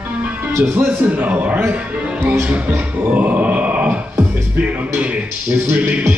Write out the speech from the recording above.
Just listen though, all right? Oh, it's been a minute. It's really been.